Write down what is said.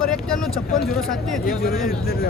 9156073302.